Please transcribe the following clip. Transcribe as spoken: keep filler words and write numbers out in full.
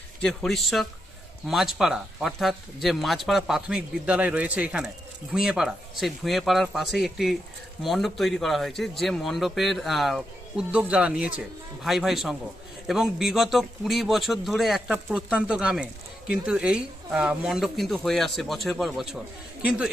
যে হরিশচক মাঝপাড়া, অর্থাৎ যে মাঝপাড়া প্রাথমিক বিদ্যালয় রয়েছে এখানে ভুঁইয়েপাড়া, সেই ভুঁইয়েপাড়ার পাশেই একটি মণ্ডপ তৈরি করা হয়েছে, যে মণ্ডপের আহ, উদ্যোগ যারা নিয়েছে ভাই ভাই সংঘ, এবং বিগত কুড়ি বছর ধরে একটা প্রত্যন্ত গ্রামে কিন্তু এই আহ, মণ্ডপ কিন্তু হয়ে আসছে বছরের পর বছর, কিন্তু।